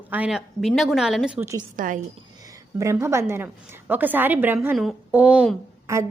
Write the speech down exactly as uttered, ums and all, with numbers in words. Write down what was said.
ఆయన భిన్న గుణాలను సూచిస్తాయి. బ్రహ్మబంధనం. ఒకసారి బ్రహ్మను ఓం.